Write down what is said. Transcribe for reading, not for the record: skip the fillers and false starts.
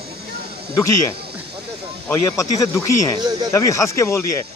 दुखी है और ये पति से दुखी हैं तभी हंस के बोल रही है।